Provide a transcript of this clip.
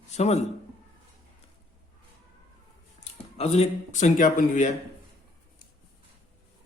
समजलं? अजून एक संख्या आपण घेऊया.